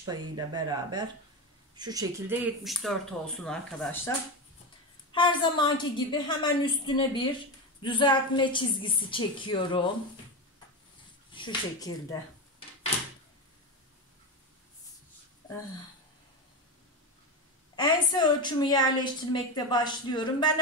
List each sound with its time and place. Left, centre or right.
0.0 s speech: centre
5.1 s a woman's voice: centre
11.3 s speech: centre
17.7 s a woman's voice: centre